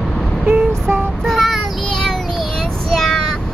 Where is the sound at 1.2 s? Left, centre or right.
Centre.